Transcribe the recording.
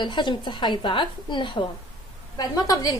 الحجم تاعها يضاعف نحوها. بعد ما طاب لي.